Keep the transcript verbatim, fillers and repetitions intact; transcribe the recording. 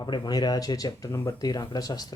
આપણે ભણી રહ્યા છીએ ચેપ્ટર નંબર તેર, આંકડાશાસ્ત્ર.